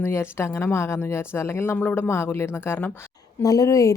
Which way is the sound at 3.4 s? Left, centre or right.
Left.